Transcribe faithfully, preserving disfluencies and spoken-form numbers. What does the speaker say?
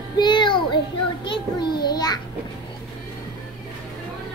Bill, it's your.